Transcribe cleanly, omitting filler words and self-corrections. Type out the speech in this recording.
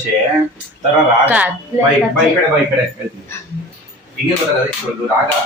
ತರ ರಾಗ. ಕತ್ಲೆ, ಬೈ ಬೈ, ಈ ಕಡೆ ಬೈ, ಈ ಕಡೆ ಹೇಳ್ತೀನಿ. ಹಿಂಗೆ ಗೊತ್ತಾಗತ್ತೆ ಒಂದು ರಾಗ.